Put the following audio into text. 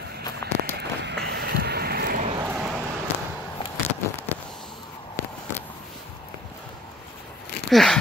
Yeah.